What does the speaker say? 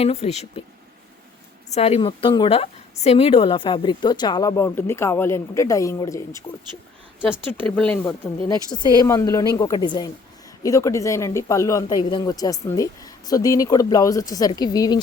Free shipping. Sari మొత్తం కూడా semi డోలా ఫ్యాబ్రిక్తో చాలా బాగుంటుంది. కావాలి అనుకుంటే డైయింగ్ కూడా చేయించుకోవచ్చు. జస్ట్ 999 పడుతుంది. నెక్స్ట్ సేమ్ అందులోనే ఇంకొక డిజైన్. ఇది ఒక డిజైన్ అండి. పళ్ళు అంతా ఈ విధంగా వచ్చేస్తుంది. సో దీనికి కూడా బ్లౌజ్ వచ్చేసరికి వీవింగ్.